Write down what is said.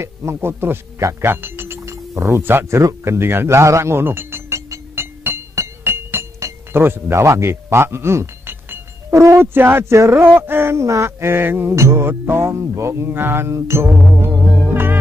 Mengko terus gagah. Rujak jeruk gendingan. Lah rak ngono. Terus ndawah nggih, Pak. Rujak jeruk enak nggo tombok ngantuk.